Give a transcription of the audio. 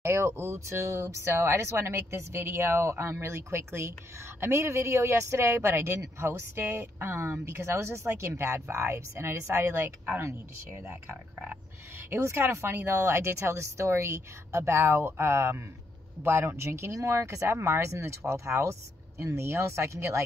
Hey, YouTube. So I just want to make this video really quickly. I made a video yesterday, but I didn't post it because I was just like in bad vibes, and I decided like I don't need to share that kind of crap. It was kind of funny though. I did tell the story about why I don't drink anymore, because I have Mars in the 12th house in Leo, so I can get like